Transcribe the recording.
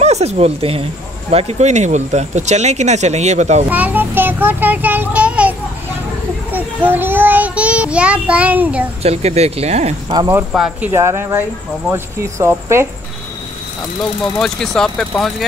सच बोलते हैं, बाकी कोई नहीं बोलता। तो चलें कि ना चलें ये बताओ। पहले देखो तो चल के खुली होगी या बंद, चल के देख लें। हैं? हम और पाखी जा रहे हैं भाई मोमोज की शॉप पे। हम लोग मोमोज की शॉप पे पहुंच गए।